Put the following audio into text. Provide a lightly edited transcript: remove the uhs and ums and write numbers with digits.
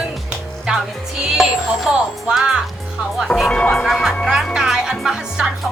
ดาวินชีเขาบอกว่าเขาอะได้ถอดรหัสร่างกายอันมหัศจรรย์ของ